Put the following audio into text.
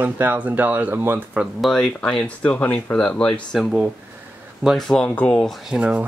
$1,000 a month for life. I am still hunting for that life symbol, lifelong goal, you know.